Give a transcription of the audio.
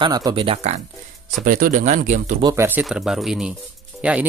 Atau bedakan. Seperti itu dengan game turbo versi terbaru ini. Ya, ini.